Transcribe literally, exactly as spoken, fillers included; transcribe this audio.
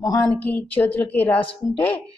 మొహానికి చేతులకి రాసుకుంటే.